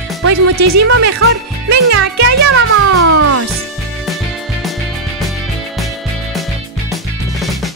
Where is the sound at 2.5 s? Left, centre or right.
Right.